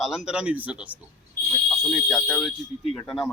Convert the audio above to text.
कालांतराने दिसत असतो. म्हणजे असं नाही त्या त्या वेळची ती ती घटना.